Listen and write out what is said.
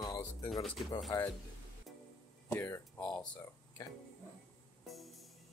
I'm going to skip ahead here also, okay?